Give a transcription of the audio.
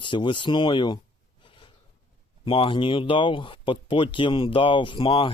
Весною магнію дав, потім дав.